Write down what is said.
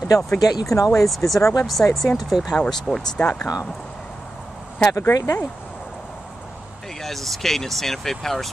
And don't forget, you can always visit our website, santafepowersports.com. Have a great day. Hey guys, it's Caden at Santa Fe Power.